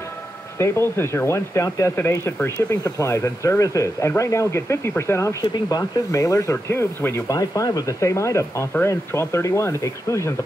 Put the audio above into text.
Staples is your one-stop destination for shipping supplies and services. And right now, get 50% off shipping boxes, mailers, or tubes when you buy 5 of the same item. Offer ends 12/31. Exclusions.